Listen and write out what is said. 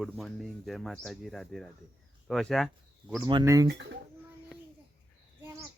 Good morning, જય માતાજી, રાધે રાધે. તો અશા, ગુડ મોર્નિંગ.